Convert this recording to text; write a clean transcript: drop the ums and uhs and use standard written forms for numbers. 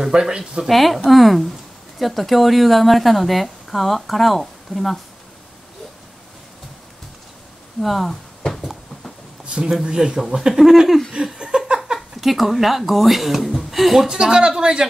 バリバリって取って。うん。ちょっと恐竜が生まれたので、殻を取ります。うわ。そんな無理やりか、お前。結構強引。こっちの殻取らいじゃん。